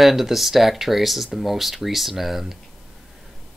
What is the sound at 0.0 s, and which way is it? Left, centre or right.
Speech, centre.